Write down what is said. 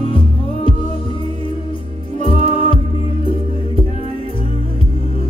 โพพิน ลอยบินด้วยใจ